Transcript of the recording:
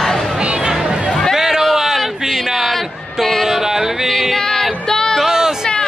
Pero al final, todo al final, todos me.